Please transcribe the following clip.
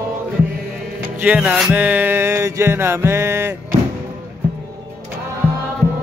Lléname, lléname.